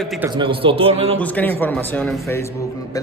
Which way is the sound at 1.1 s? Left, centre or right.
Centre.